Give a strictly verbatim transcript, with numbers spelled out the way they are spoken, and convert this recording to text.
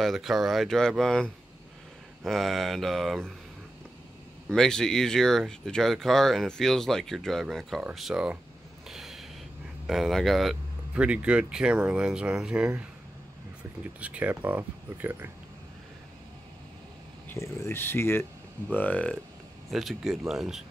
The car I drive on, and um, it makes it easier to drive the car, and it feels like you're driving a car. So, and I got a pretty good camera lens on here. If I can get this cap off. Okay. Can't really see it, but it's a good lens.